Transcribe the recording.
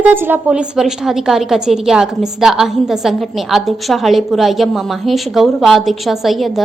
ಜಿಲ್ಲಾ ಪೊಲೀಸ್ ವರಿಷ್ಠಾಧಿಕಾರಿ ಕಚೇರಿಗೆ ಆಗಮಿಸಿದ ಅಹಿಂದ ಸಂಘಟನೆ ಅಧ್ಯಕ್ಷ ಹಳೇಪುರ ಎಂ ಮಹೇಶ್, ಗೌರವ ಅಧ್ಯಕ್ಷ ಸೈಯದ್.